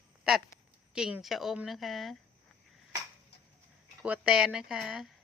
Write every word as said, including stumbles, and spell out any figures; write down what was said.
ตัดกิ่งชะอมนะคะ กลัวแตนนะคะ